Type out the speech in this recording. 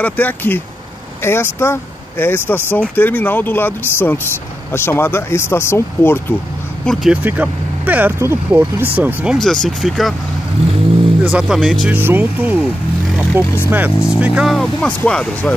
Até aqui. Esta é a estação terminal do lado de Santos, a chamada Estação Porto, porque fica perto do Porto de Santos. Vamos dizer assim que fica exatamente junto a poucos metros, fica a algumas quadras, vai.